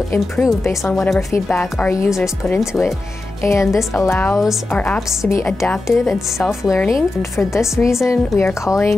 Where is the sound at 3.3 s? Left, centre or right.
Left.